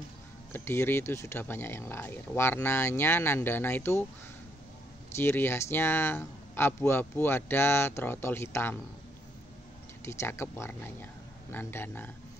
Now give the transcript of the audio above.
Kediri itu sudah banyak yang lahir. Warnanya Nandana itu ciri khasnya abu-abu, ada trotol hitam. Jadi cakep warnanya Nandana.